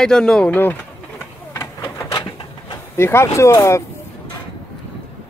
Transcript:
I don't know, no. You have to.